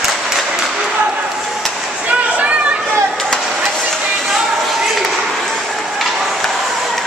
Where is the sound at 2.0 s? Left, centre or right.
Right.